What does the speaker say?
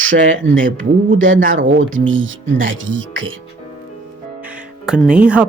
Не буде народ мій навіки. Книга.